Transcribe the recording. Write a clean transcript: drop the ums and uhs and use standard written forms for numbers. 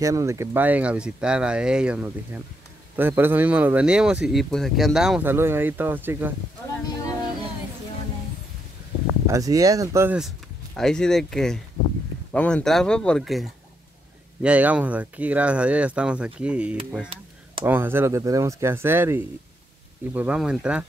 Dijeron de que vayan a visitar a ellos, nos dijeron. Entonces por eso mismo nos venimos y pues aquí andamos. Saluden ahí todos, chicos. Hola, amigos. Así es, entonces ahí sí de que vamos a entrar, pues, porque ya llegamos aquí, gracias a Dios ya estamos aquí y pues vamos a hacer lo que tenemos que hacer y pues vamos a entrar.